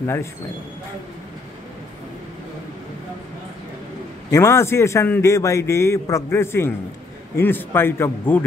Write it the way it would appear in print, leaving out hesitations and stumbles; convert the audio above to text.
Nourishment. Emaciation day by day progressing in spite of good.